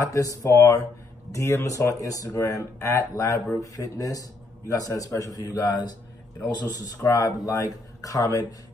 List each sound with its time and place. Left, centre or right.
0.0 s a man's voice: left
7.0 s a man's voice: left